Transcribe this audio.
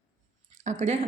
Oke deh.